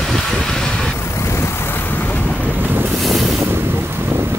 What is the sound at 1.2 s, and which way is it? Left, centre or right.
Vehicle, left.